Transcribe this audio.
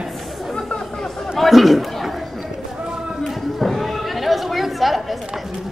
Oh, I think it's, yeah. I know it's a weird setup, isn't it?